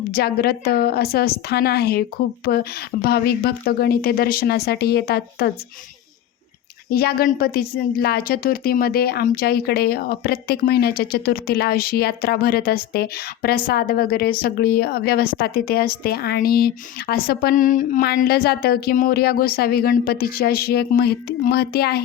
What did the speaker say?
जाग्रत असं स्थान आहे. खूप भाविक भक्तगण इथे दर्शनासाठी येतातच. या गणपतीला चतुर्थीमध्ये आमच्या इकडे प्रत्येक महिन्याच्या चतुर्थीला अशी यात्रा भरत असते. प्रसाद वगैरे सगळी व्यवस्था तिथे असते. आणि असं पण मानलं जातं की मोरया गोसावी गणपतीची अशी एक महती आहे.